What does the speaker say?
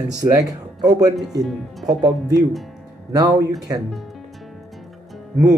And select Open in PopupView. Now you can move.